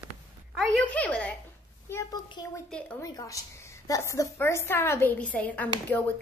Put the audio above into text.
Are you okay with it? Yep, okay with it. Oh my gosh. That's the first time a baby says I'm good with.